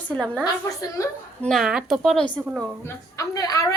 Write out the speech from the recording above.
ছিলাম না। আর পড়ছেন না? না, আর তো পড়া হয়েছে কোনো। না, আপনার আরো।